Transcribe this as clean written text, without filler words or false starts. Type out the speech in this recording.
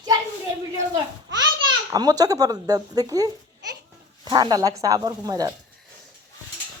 আম্মু চোখে পড়ে দেখি, ঠান্ডা লাগছে আবার হুমায়রার।